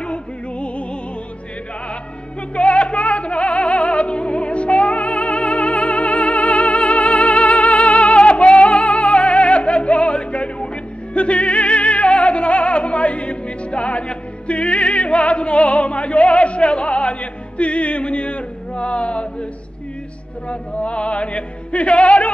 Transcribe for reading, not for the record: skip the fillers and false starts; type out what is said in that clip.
Люблю тебя, как одна душа поэта только любит. Ты одна в моих мечтаниях, ты одно мое желание, ты мне радость и страдание. Я